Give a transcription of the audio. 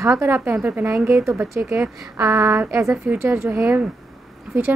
कर आप पैम्पर पहनाएंगे तो बच्चे के as a future जो है फ्यूचर।